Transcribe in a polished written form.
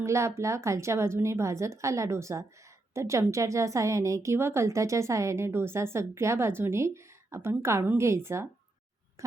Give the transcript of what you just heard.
चांगला आपला खालच्या बाजूने भाजत आला डोसा तर चमच्याच्या साहाय्याने किंवा कलथाच्या साहाय्याने डोसा सगळ्या बाजूने आपण काढून घ्यायचा.